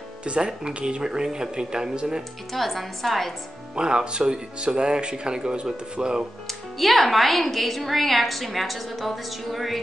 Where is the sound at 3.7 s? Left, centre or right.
Right.